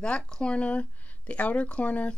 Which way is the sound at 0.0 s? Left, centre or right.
Centre.